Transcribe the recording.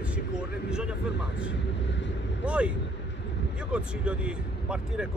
Si corre, bisogna fermarsi. Poi io consiglio di partire con